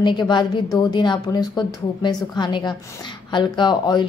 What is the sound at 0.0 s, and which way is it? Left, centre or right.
A woman's voice, centre.